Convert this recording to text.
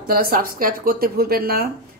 আপনারা সাবস্ক্রাইব করতে ভুলবেন না।